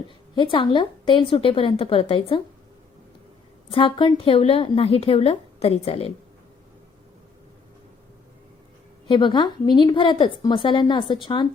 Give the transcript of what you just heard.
हे चांगलं तेल सुटेपर्यंत परतायचं. झाकण ठेवलं नाही ठेवलं तरी चालेल. हे बघा, मिनिटभरातच मसाल्यांना असं छान.